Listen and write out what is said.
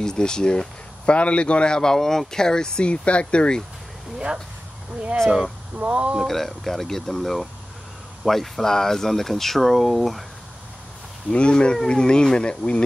This year. Finally gonna have our own carrot seed factory. Yep. We had so small. Look at that. We gotta get them little white flies under control. Neeming, we neeming it. We